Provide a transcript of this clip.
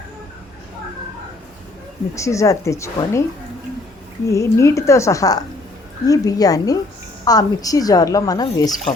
Mixie jar తెచ్చుకొని ఈ నీటితో సహా ఈ బియ్యాన్ని ఆ మిక్సీ జార్లో మనం వేసుకోవాలి.